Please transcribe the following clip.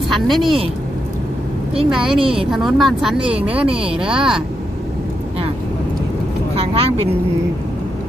ฉันได้นี่ ทิ้งไหนนี่ ถนนบ้านฉันเองเด้อนี่เด้อ อ่ะ ข้างทางเป็น